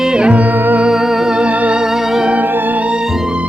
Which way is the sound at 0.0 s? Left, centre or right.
Centre.